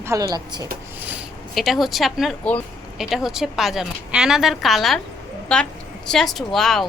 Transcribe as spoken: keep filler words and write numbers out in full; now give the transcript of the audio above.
ভালো লাগছে। এটা হচ্ছে আপনার, এটা হচ্ছে পাজামা। Another colour, but just wow.